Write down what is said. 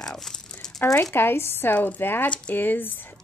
All right, guys, so that is